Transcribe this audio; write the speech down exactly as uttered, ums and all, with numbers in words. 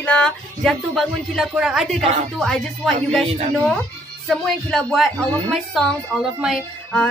Kila, jatuh bangun Kila, korang ada kat Ah. situ. I just want you guys to Amin, know semua yang Kila buat, all of my songs, all of my uh,